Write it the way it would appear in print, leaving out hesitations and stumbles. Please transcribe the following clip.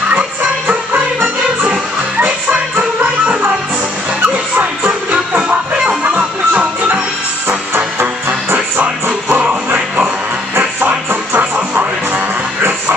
It's time to play the music. It's time to light the lights. It's time to meet the Muppets on the Muppet Show tonight. It's time to put on makeup. It's time to dress up right. It's time.